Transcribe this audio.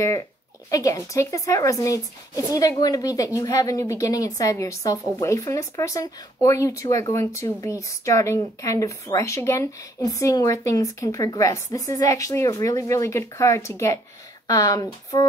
Again, take this how it resonates. It's either going to be that you have a new beginning inside of yourself away from this person, or you two are going to be starting kind of fresh again and seeing where things can progress. This is actually a really, really good card to get for.